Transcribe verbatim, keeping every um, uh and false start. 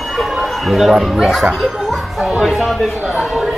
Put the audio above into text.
Luar biasa.